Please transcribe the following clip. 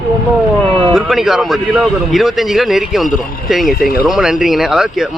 விற்பனைக்கு வரும்போது 25 கிலோ நெருக்கி வந்துடும். சரிங்க சரிங்க, ரொம்ப நன்றிங்கண்ணே. அதாவது